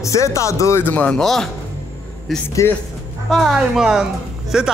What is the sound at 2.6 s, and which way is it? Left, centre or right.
Speech, left.